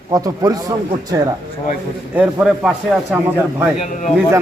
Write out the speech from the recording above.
কত পরিশ্রম করছে এরা। এরপরে পাশে আছে আমাদের ভাই মিজান।